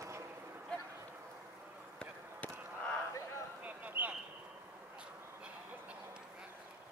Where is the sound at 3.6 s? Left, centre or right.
Right.